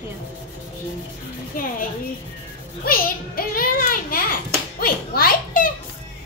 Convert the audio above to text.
Okay. Wait, it is like that. Wait, why?